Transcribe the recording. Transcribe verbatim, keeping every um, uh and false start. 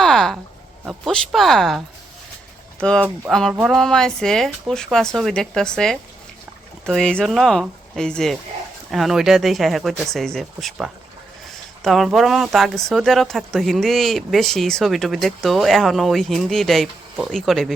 পুষ্পা। তো আমার বড় মামা এসে পুষ্পা ছবি দেখতেছে, তো এই জন্য এই যে এখন ওইটা দেখে হ্যাঁ কইতেছে এই যে পুষ্পা। তো আমার বড় মামা তো আগে সৌদি আরব থাকতো, হিন্দি বেশি ছবি টবি দেখতো, এখনও ওই হিন্দিটাই ই করে।